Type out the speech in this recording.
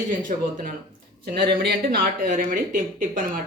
చూపించబోతున్నాను. చిన్న రెమెడీ అంటే not remedy, tip అనమాట.